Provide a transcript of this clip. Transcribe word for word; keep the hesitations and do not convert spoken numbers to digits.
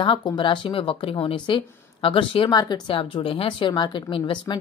यहाँ कुंभ राशि में वक्री होने से अगर शेयर मार्केट से आप जुड़े हैं, शेयर मार्केट में इन्वेस्टमेंट।